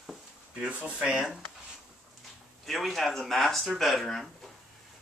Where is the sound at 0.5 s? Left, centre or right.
Right.